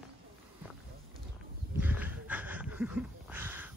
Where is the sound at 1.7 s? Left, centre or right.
Centre.